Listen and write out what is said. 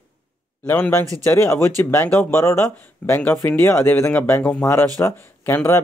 11 banks ఇచ్చారు. అవి వచ్చి Bank of Baroda, Bank of India, అదేవిధంగా బ్యాంక్ ఆఫ్ మహారాష్ట్ర, కెనరా.